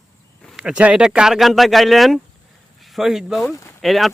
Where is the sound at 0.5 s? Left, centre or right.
Right.